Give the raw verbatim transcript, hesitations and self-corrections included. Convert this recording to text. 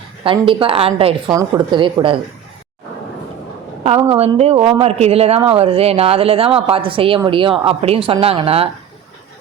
கண்டிப்பாக Android phone கொடுக்கவே கூடாது. அவங்க வந்து ஹோம்ஒர்க் இதில் தாம்மா வருது, நான் அதில் தாம்மா பார்த்து செய்ய முடியும் அப்படின்னு சொன்னாங்கன்னா.